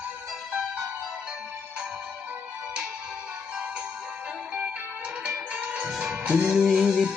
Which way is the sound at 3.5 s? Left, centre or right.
Centre.